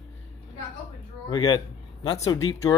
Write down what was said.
We got open drawers. We got not so deep drawers.